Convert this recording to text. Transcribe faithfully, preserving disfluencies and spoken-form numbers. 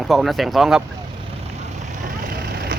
พ่อกำนันแสงทองครับ